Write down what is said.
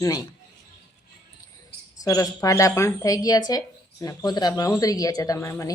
નહીં. સરસ ફાડા પણ થઈ ગયા છે અને ફોતરા પણ ઉતરી ગયા છે. તમારે મને.